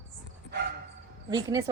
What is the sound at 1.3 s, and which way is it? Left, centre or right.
Speech, centre.